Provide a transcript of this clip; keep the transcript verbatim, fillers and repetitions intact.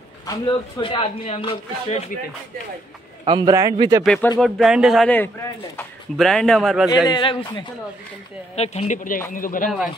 हम लोग छोटे आदमी हैं, हम लोग स्ट्रेट पीते। हम ब्रांड भी थे, paper boat brand है साले, ब्रांड है हमारे पास। उसमें ठंडी पड़ जाएगी, नहीं तो गर्म।